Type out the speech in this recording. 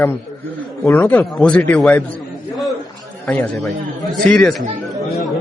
આમ ઓલું ન કે પોઝિટિવ વાઇબ્સ અહીંયા છે ભાઈ, સિરિયસલી.